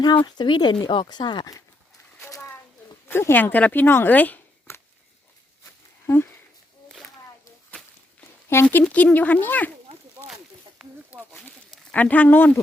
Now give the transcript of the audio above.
เฮาสวีเดนนี่ออกซ่า คือแห้งแต่ละพี่น้องเอ้ย ฮะ แห้งกินกินอยู่หันเนี่ย อันทางโน้น